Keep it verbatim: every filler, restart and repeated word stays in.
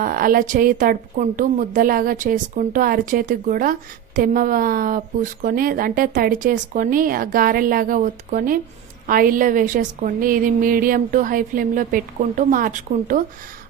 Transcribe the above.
అలా చేయి తడుపుకుంటూ ముద్దలాగా చేసుకుంటూ అరచేతికి కూడా తెమ్మ పూసుకొని, అంటే తడి చేసుకొని గారెల్లాగా ఒత్తుకొని ఆయిల్లో వేసేసుకోండి. ఇది medium to high ఫ్లేమ్లో పెట్టుకుంటూ మార్చుకుంటూ.